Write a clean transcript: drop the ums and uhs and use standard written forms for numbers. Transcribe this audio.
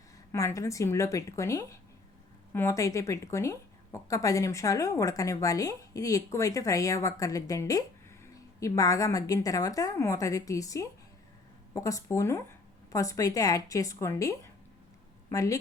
మంటను సిమ్లో పెట్టుకొని మూత అయితే పెట్టుకొని ఒక్క 10 నిమిషాలు ఉడకనివ్వాలి. ఇది ఎక్కువైతే ఫ్రై అవ్వక్కర్లేదండి. ఇది బాగా మగ్గిన తర్వాత మూత అయితే తీసి ఒక స్పూను పసుపు అయితే యాడ్ చేసుకోండి. మళ్ళీ.